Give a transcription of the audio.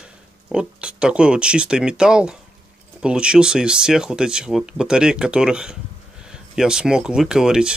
Вот такой вот чистый металл получился из всех вот этих вот батареек, которых я смог выковырить.